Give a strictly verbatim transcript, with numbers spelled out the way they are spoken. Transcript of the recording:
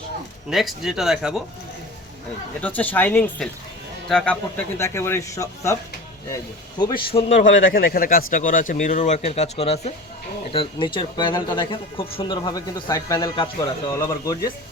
Next যেটা দেখাবো, এই, এটা হচ্ছে শাইনিং সিল্ক। এটা কাপড়টা কিন্তু একেবারে সফট। এই যে খুবই সুন্দরভাবে দেখেন এখানে কাজটা করা আছে, মিরর ওয়ার্কের কাজ করা আছে। এটা নিচের প্যানেলটা দেখেন, খুব সুন্দরভাবে কিন্তু সাইড প্যানেল কাজ করা আছে, all over gorgeous.